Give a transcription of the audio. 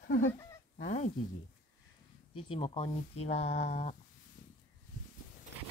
はい、ジジ。ジジもこんにちは。